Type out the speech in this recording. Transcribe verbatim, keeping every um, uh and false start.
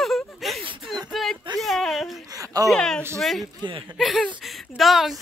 Tu es Pierre. Pierre, Oh, je oui. suis Pierre. Donc,